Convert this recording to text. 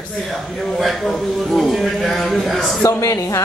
So many, huh?